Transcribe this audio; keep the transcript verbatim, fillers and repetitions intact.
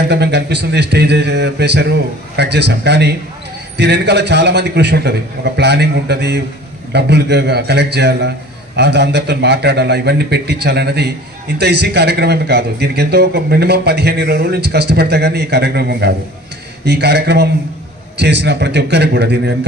అంతా మేము కనిపిస్తుంది, స్టేజ్ వేశారు, కట్ చేసాం. కానీ దీని వెనకాల చాలా మంది కృషి ఉంటుంది. ఒక ప్లానింగ్ ఉంటుంది, డబ్బులు కలెక్ట్ చేయాలా, అది అందరితో మాట్లాడాలా, ఇవన్నీ పెట్టించాలనేది ఇంత ఈజీ కార్యక్రమం కాదు. దీనికి ఎంతో ఒక మినిమం పదిహేను ఇరవై రోజుల నుంచి కష్టపడితే కానీ ఈ కార్యక్రమం కాదు. ఈ కార్యక్రమం చేసిన ప్రతి ఒక్కరికి కూడా దీని వెనక.